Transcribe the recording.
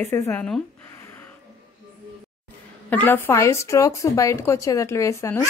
వేసేసాను. అట్లా 5 స్ట్రోక్స్ బయటకు వచ్చేటట్లు వేసాను.